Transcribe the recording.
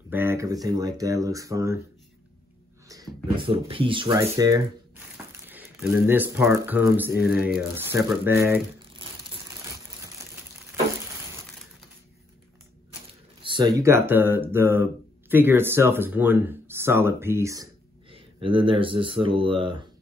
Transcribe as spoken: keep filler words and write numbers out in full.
Back, everything like that looks fine. Nice little piece right there. And then this part comes in a, a separate bag. So you got the, the figure itself is one solid piece. And then there's this little uh,